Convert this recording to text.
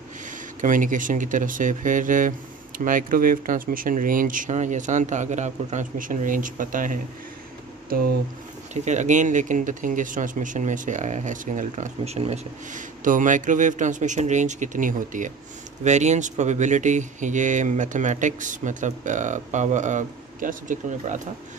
Communication की तरफ से। फिर microwave transmission range, हाँ ये आसान था अगर आपको ट्रांसमिशन रेंज पता है तो ठीक है। अगेन लेकिन the thing is transmission में से आया है, सिग्नल ट्रांसमिशन में से। तो microwave transmission range कितनी होती है? वेरिएंस, प्रोबेबिलिटी, ये मैथमेटिक्स मतलब पावर, क्या सब्जेक्ट हमने पढ़ा था?